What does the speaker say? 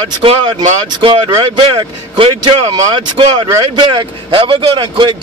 Mod Squad, Mod Squad, right back. Quick Draw, Mod Squad, right back. Have a good one, Quick.